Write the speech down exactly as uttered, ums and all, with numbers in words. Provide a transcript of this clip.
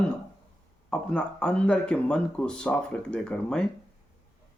अपना अंदर के मन को साफ रख लेकर मैं।